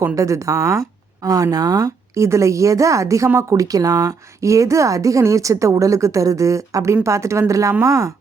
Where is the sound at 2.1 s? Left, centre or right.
Right.